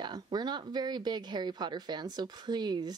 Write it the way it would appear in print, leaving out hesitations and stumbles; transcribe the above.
Yeah, we're not very big Harry Potter fans, so please